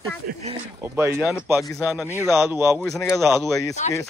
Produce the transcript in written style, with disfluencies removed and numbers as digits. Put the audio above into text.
और भाईजान, पाकिस्तान नहीं आज़ाद हुआ, आपको किसने कहा आज़ाद हुआ? ये इसके।